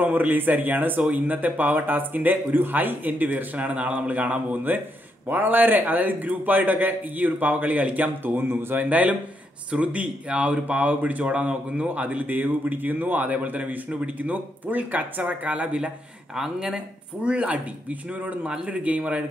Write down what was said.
Promo release ആയിരിക്കുകയാണ്. So ഇന്നത്തെ പാവ ടാസ്കിന്റെ ഒരു ഹൈ എൻഡ് വേർഷനാണ് നാളെ നമ്മൾ കാണാൻ പോകുന്നത്. വളരെ, അതായത് ഗ്രൂപ്പായിട്ടൊക്കെ ഈ ഒരു പാവക്കളി കളിക്കാൻ തോന്നുന്നു. സോ എന്തായാലും ശ്രുതി ആ ഒരു പാവ പിടിച്ചോടാൻ നോക്കുന്നു, അതിൽ ദേവ് പിടിക്കുന്നു, അതേപോലെ തന്നെ വിഷ്ണു പിടിക്കുന്നു. ഫുൾ കച്ചറ കലപില, അങ്ങനെ ഫുൾ അടി. വിഷ്ണുവിനോട് നല്ലൊരു ഗെയിമറായിട്ട്.